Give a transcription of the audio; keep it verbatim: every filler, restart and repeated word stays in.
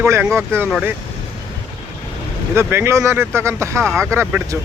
ಹೆಂಗ್ ಹೋಗ್ತಿದೆ ನೋಡಿ. ಇದು ಬೆಂಗಳೂರಿನಲ್ಲಿರ್ತಕ್ಕಂತಹ ಆಗ್ರಾ ಬ್ರಿಡ್ಜು.